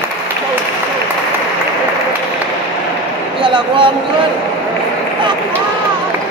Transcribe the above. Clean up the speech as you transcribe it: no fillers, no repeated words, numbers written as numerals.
You like, well, I'm good.